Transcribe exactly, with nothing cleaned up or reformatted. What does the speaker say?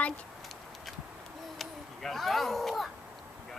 You got it down. You got